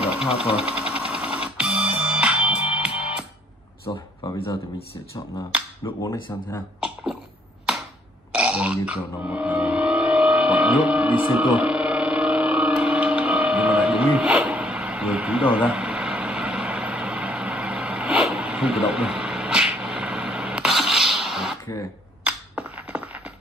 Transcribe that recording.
Đã thoát rồi. Rồi, và bây giờ thì mình sẽ chọn nước uống này xem thế nào. Đây như kiểu là một loại nước đi xuyên tường, nhưng mà lại đứng im, người cứng đờ ra, không cử động được. Ok.